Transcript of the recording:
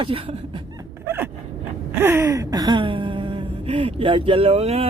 อยากจะร้องไห้